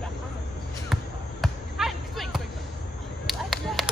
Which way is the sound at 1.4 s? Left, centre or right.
Centre.